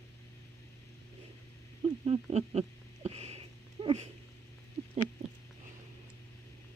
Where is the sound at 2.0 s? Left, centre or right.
Right.